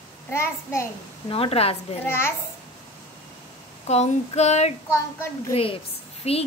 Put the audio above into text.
Raspberry. Not raspberry. Concord grapes. Fig.